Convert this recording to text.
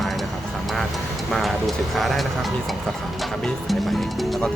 นะครับ สามารถมาดูสินค้าได้นะครับ มี 2 สาขานะครับมีสายไหมแล้วก็